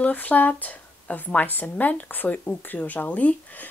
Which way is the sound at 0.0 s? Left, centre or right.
Centre.